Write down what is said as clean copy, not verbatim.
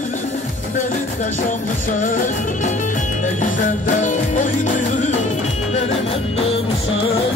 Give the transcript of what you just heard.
Belinde şamlısı, ne güzel de oynuyor benim emmi.